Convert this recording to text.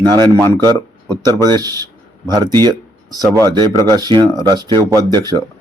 नारायण मानकर, उत्तर प्रदेश भारतीय सभा जयप्रकाश सिंह, राष्ट्रीय उपाध्यक्ष.